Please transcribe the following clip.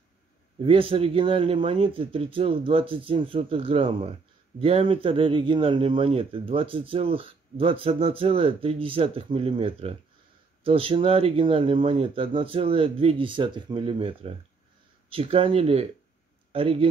Вес оригинальной монеты 3,27 грамма. Диаметр оригинальной монеты 21,3 мм. Толщина оригинальной монеты 1,2 мм. Чеканили оригинальные.